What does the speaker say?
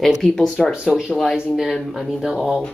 And people start socializing them. I mean, they'll all